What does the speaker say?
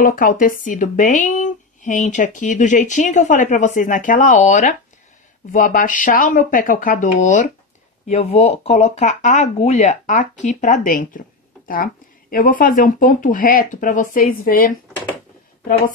Colocar o tecido bem rente aqui, do jeitinho que eu falei pra vocês naquela hora. Vou abaixar o meu pé calcador e eu vou colocar a agulha aqui pra dentro, tá? Eu vou fazer um ponto reto pra vocês verem.